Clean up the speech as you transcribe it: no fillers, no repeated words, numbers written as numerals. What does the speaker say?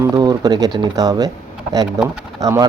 সুন্দর করে কেটে নিতে হবে একদম। আমার।